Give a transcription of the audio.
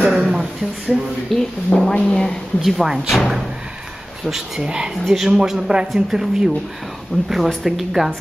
Мартинсы. И, внимание, диванчик. Слушайте, здесь же можно брать интервью. Он просто гигантский.